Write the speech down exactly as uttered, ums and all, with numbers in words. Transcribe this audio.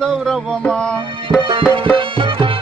గౌరవమా.